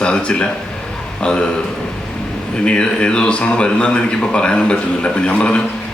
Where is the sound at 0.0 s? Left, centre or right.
Centre.